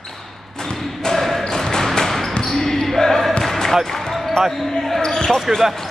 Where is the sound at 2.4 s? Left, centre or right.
Centre.